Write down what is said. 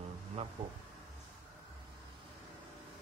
Nắp hộ.